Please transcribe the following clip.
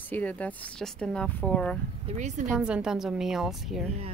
See that that's just enough for tons and tons of meals here.